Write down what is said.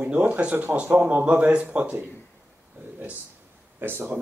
Une autre, elle se transforme en mauvaise protéine. Elle se remet.